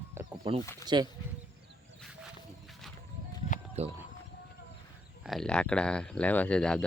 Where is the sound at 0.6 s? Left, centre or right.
Centre.